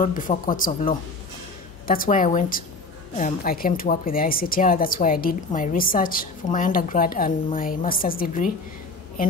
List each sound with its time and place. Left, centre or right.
0.0 s a woman's voice: left